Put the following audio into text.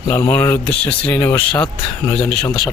লালমোহনের উদ্দেশ্যে শ্রীনগর 7, নৌযানটি সন্ধ্যা।